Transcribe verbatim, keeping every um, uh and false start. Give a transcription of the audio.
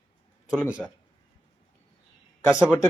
சொல்லுங்கள் சார். கஷ்டப்பட்டு.